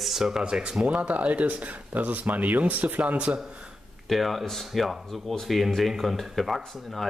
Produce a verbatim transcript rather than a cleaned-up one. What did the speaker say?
Circa sechs Monate alt ist. Das ist meine jüngste Pflanze. Der ist ja so groß, wie ihr ihn sehen könnt, gewachsen innerhalb